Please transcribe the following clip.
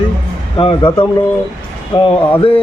గతంలో అదే.